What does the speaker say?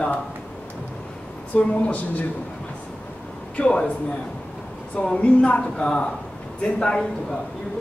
そういうものを信じると思います。今日はですね、そのみんなとか全体とかいう。